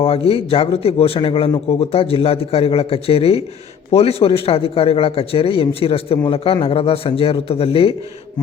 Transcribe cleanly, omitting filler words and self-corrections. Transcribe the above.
ಜಾಗೃತಿ ಘೋಷಣೆಗಳನ್ನು ಕೂಗುತ್ತಾ ಜಿಲ್ಲಾಧಿಕಾರಿಗಳ ಕಚೇರಿ, ಪೊಲೀಸ್ ವರಿಷ್ಠಾಧಿಕಾರಿಗಳ ಕಚೇರಿ, ಎಂಸಿ ರಸ್ತೆ ಮೂಲಕ ನಗರದ ಸಂಜಯ ವೃತ್ತದಲ್ಲಿ.